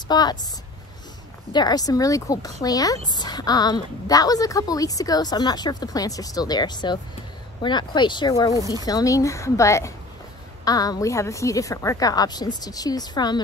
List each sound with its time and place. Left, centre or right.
0.1 s a woman's voice: centre
1.5 s a woman's voice: centre